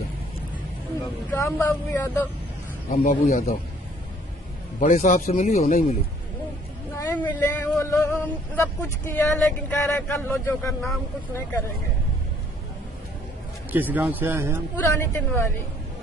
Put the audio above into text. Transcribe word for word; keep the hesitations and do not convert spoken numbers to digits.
राम बाबू यादव। राम बाबू यादव। बड़े साहब से मिली हो नहीं मिली? नहीं मिले वो लोग, हम सब कुछ किया लेकिन कह रहे कर लो जो करना, हम कुछ नहीं करेंगे। किस गांव से आए हैं? पुरानी तिंदवारी।